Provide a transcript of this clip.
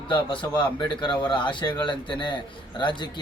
ಬಸವ ಅಂಬೇಡ್ಕರ್ ಅವರ ಆಶಯಗಳಂತೆಯೇ ರಾಜಕೀಯ.